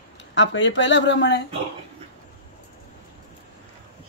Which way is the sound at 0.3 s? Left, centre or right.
Left.